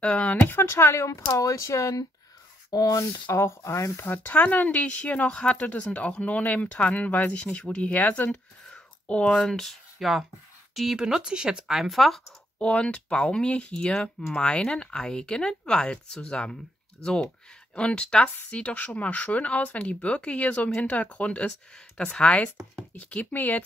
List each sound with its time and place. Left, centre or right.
0.0 s speech: left
0.7 s speech: left
3.3 s speech: left
4.0 s speech: left
9.0 s speech: centre
10.7 s speech: centre
12.5 s speech: left
21.5 s speech: centre; by 23.6 s left